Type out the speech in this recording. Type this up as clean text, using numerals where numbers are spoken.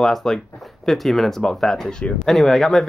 Last like 15 minutes about fat tissue. Anyway, I got my